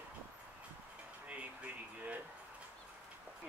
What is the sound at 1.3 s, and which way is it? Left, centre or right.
Speech, right.